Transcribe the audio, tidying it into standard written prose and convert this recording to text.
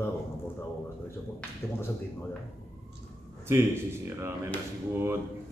No porta boles, perquè això té molt de sentit, no, ja? Sí, realment ha sigut.